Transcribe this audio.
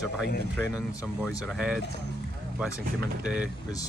Are behind in training, some boys are ahead. Blessing came in today, was